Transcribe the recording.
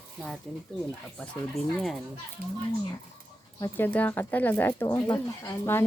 Natin to, nakapaso din yan. Oo nga. Matyaga ka talaga. Ito, oh. Ayun, nakaano.